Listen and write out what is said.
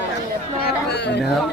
นี่นะครับ